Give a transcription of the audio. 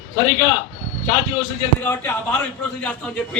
సరిగా ఛార్జీలు వసూలు చేయలేదు కాబట్టి ఆ భారం ఇప్పుడు వసూలు చేస్తామని చెప్పి.